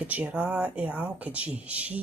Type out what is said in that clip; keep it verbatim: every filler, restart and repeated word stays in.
كتجي رائعة وكتجي هشيشه.